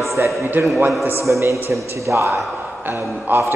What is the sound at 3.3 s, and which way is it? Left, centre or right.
Speech, right.